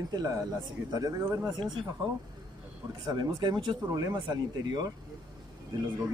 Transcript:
La Secretaría de Gobernación se fajó, porque sabemos que hay muchos problemas al interior de los gobiernos.